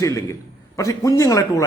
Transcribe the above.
ഇല്ലെങ്കിൽ. പക്ഷെ കുഞ്ഞുങ്ങളെ ടൂളായിട്ട്.